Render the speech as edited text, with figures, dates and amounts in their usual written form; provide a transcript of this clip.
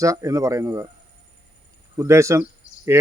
എന്ന് പറയുന്നത്. ഉദ്ദേശം.